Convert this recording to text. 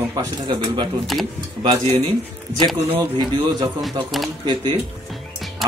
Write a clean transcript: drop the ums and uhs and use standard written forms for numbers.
পাশে থাকা বেল বাটনটি বাজিয়ে নিন যে কোনো ভিডিও যখন তখন পেতে।